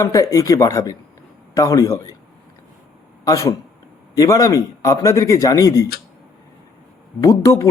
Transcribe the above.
এঁকে পাঠাবেন, তাহলেই হবে। আসুন এবার আমি আপনাদেরকে জানিয়ে দিই বুদ্ধ।